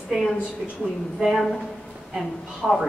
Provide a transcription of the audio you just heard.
Stands between them and poverty.